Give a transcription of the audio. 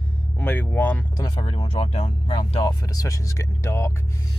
Or maybe one. I don't know if I really want to drive down round Dartford, especially as it's getting dark.